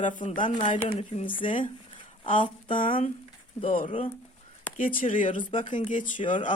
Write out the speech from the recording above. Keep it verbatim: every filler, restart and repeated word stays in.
Tarafından naylon ipimizi alttan doğru geçiriyoruz. Bakın geçiyor.